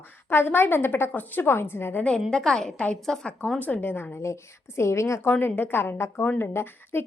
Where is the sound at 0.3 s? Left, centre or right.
Left.